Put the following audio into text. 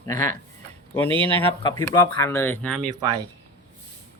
นะฮะตัวนี้นะครับกระพริบรอบคันเลยนะมีไฟ